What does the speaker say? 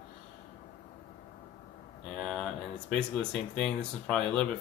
Yeah, and it's basically the same thing. This is probably a little bit